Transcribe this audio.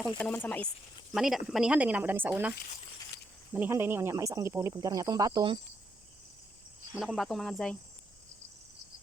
Akong tanuman sa mais. Manihan din namo dani sa una. Manihan din ni unya mais akong gipuli pud karon atong batong. Muna akong batong, mga jay.